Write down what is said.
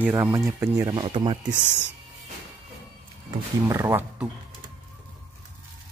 Penyiramannya penyiraman otomatis atau timer waktu.